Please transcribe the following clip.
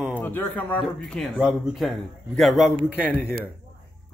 No, Derek, I'm Robert Buchanan. Robert Buchanan. We got Robert Buchanan here.